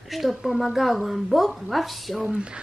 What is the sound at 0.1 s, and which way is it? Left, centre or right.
A woman's voice, centre.